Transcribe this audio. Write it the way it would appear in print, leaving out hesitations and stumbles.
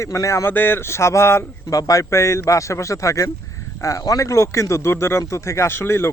মানে আমাদের সাভার বা বাইপাইল বা আশেপাশে থাকেন, অনেক লোক কিন্তু দূর দূরান্ত থেকে আসলেই লোক।